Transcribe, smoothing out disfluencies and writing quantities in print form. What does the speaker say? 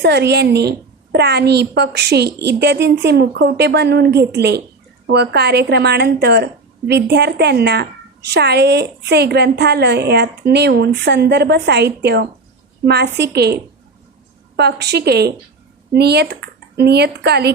Sir यांनी प्राणी, पक्षी इत्यादींचे मुखवटे बनवून घेतले व कार्यक्रमानंतर विद्यार्थ्यांना शाळेचे ग्रंथालयात नेऊन संदर्भ साहित्य, मासिके, पाक्षिके, नियतकालिके.